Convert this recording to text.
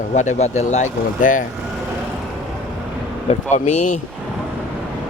Whatever they like over there. But for me,